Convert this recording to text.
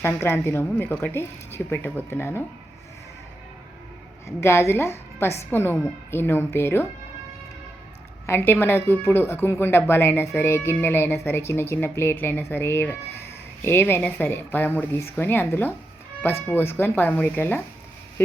సంక్రాంతి నోము మీకు ఒకటి చూపెట్టబోతున్నాను. గాజుల పసుపు నోము ఈ నోము పేరు. అంటే మనకు ఇప్పుడు కుంకుమ డబ్బాలైనా సరే, గిన్నెలైనా సరే, చిన్న చిన్న ప్లేట్లైనా సరే, ఏవైనా సరే 13 తీసుకొని అందులో పసుపు పోసుకొని 13 ఇట్లలో.